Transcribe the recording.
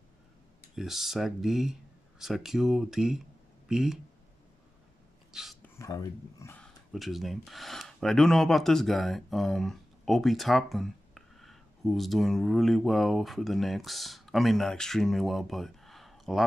Is Sac D, Sakuo D B? Probably butcher his name. But I do know about this guy, Obi Toppin, who's doing really well for the Knicks. I mean, not extremely well, but a lot.